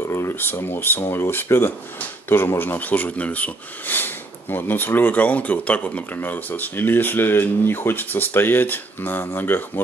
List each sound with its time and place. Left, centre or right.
0.1 s a sound: left
0.4 s speech: left
1.0 s speech: left